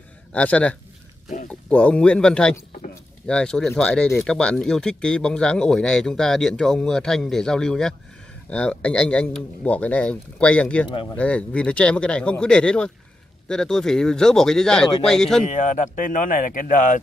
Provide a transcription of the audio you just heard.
À xem này, của ông Nguyễn Văn Thanh. Đây, số điện thoại đây để các bạn yêu thích cái bóng dáng ổi này chúng ta điện cho ông Thanh để giao lưu nhé. À, anh bỏ cái này quay đằng kia. Đấy, vì nó che mất cái này, không cứ để thế thôi. Tức là tôi phải dỡ bỏ cái đấy ra để tôi quay cái thân. Đặt tên nó này là cái.